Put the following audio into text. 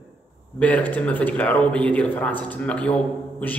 بارك تما في هذيك العروبية ديال فرنسا تماك يوم.